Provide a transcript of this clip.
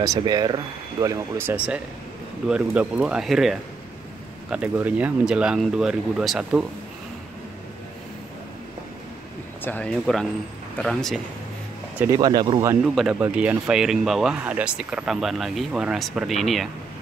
CBR 250cc 2020 akhir ya, kategorinya menjelang 2021. Cahayanya kurang terang sih. Jadi pada perubahan itu pada bagian fairing bawah ada stiker tambahan lagi warna seperti ini ya.